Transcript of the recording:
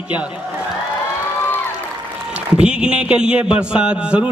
क्या? भीगने के लिए बरसात जरूर।